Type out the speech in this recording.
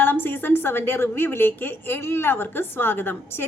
Season 7-ന്റെ റിവ്യൂവിലേക്ക് എല്ലാവർക്കും സ്വാഗതം.